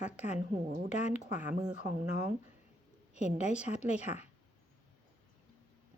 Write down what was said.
กันหูด้านขวามือของน้อง เห็นได้ชัดเลยค่ะ